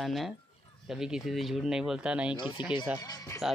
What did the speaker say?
है, कभी किसी से झूठ नहीं बोलता, नहीं किसी के साथ।